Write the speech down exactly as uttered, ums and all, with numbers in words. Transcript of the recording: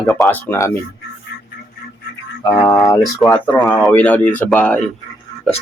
Pasok namin. Ah, alas kwatro, nakauwi na ako dito sa bahay. Alas